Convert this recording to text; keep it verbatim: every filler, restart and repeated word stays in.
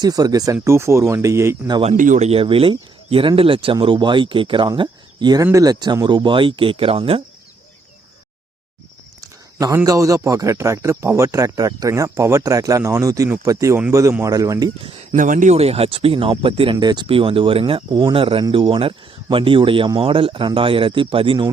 Ferguson two four one D I. இந்த வண்டியுடைய விலை இரண்டு லட்சம் ரூபாய் கேட்குறாங்க. இரண்டு லட்சம் ரூபாய் கேட்குறாங்க. நான்காவதாக பார்க்குற tractor power track டிராக்டருங்க. Power ட்ராக்ல நானூற்றி முப்பத்தி ஒன்பது மாடல் வண்டி. இந்த வண்டியுடைய ஹெச்பி நாற்பத்தி ரெண்டு ஹெச்பி வந்து வருங்க. ஓனர் ரெண்டு ஓனர். வண்டியுடைய மாடல் ரெண்டாயிரத்தி பதினொன்று.